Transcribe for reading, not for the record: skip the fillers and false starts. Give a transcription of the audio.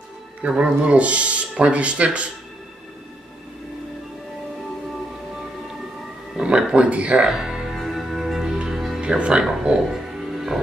You have one of the little pointy sticks? With my pointy hat. Can't find a hole.